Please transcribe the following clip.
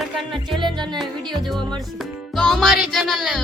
પ્રકારના ચેલેન્જ અને વિડીયો જોવા મળશે. તો અમારી ચેનલને.